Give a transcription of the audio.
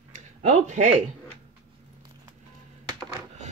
Okay.